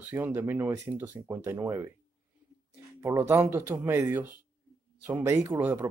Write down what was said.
De 1959. Por lo tanto, estos medios son vehículos de